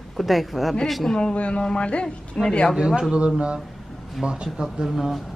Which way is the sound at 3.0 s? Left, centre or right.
Right.